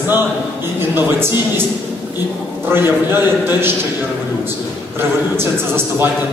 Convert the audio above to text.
І інноваційність, і проявляє те, що є революцією. Революція – це заснування.